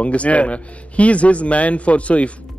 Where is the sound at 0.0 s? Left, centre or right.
Left.